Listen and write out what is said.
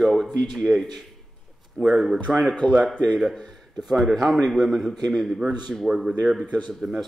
Ago at VGH, where we were trying to collect data to find out how many women who came in the emergency ward were there because of domestic